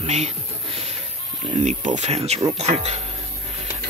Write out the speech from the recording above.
Man, I need both hands real quick.